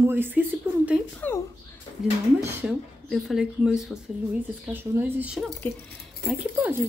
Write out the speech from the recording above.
Esqueci por um tempão. Ele não mexeu. Eu falei com o meu esposo, falei, Luiz, esse cachorro não existe não, porque como é que pode?